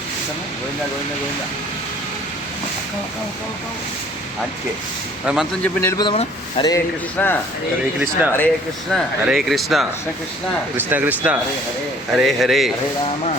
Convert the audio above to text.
Govinda Govinda Govinda. అంతే. మరి మంత్రం చెప్పి వెళ్ళిపోదాం మనం. హరే కృష్ణ. హరే కృష్ణ. హరే కృష్ణ. హరే కృష్ణ. కృష్ణ కృష్ణ. కృష్ణ కృష్ణ. హరే హరే. హరే హరే. హరే రామ.